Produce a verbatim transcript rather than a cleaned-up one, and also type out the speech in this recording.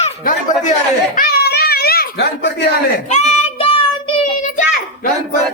गणपती आले, गणपती आले. एक, दोन, तीन, चार. गणपती.